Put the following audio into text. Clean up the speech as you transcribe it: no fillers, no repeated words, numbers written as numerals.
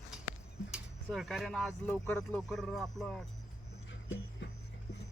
सहकार्यानं आज लवकरात लवकर आपलं.